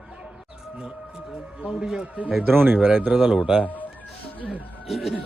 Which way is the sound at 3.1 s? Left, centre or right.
Centre.